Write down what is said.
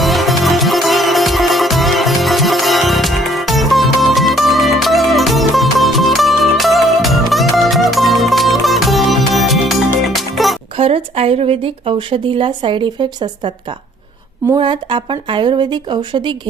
खरंच आयुर्वेदिक औषधीला side effects असतात का? मुळात आपण आयुर्वेदिक औषधी.